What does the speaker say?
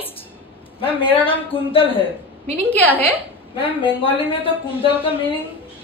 Ma'am मेरा नाम quintal है। मीनिंग क्या है? मैम बंगाली में तो कुंतल का मीनिंग।